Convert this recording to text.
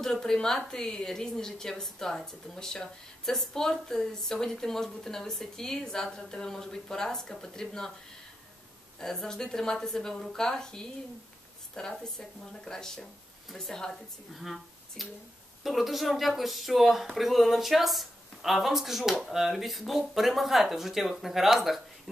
Приймати різні життєві ситуації, тому що це спорт, сьогодні ти можеш бути на висоті, завтра в тебе може бути поразка, потрібно завжди тримати себе в руках і старатися як можна краще досягати цих цілей. Добре, дуже вам дякую, що приділили нам час. А вам скажу, любіть футбол, перемагайте в життєвих негараздах.